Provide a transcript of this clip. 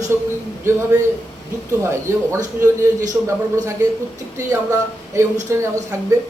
সঙ্গে যেভাবে যুক্ত হয়, যে গণেশ পুজো নিয়ে যেসব ব্যাপারগুলো থাকে, প্রত্যেকটাই আমরা এই অনুষ্ঠানে আমরা থাকবে।